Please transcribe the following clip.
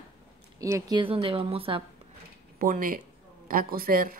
Y aquí es donde vamos a poner, a coser.